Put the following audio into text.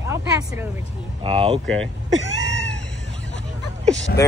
I'll pass it over to you. Ah, okay. There.